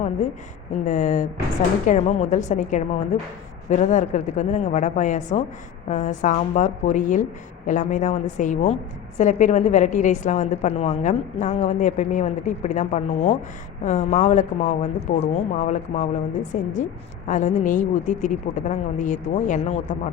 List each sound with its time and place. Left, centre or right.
0.9 s a woman's voice: left